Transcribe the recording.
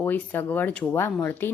કોઈ સગવડ જોવા મળતી.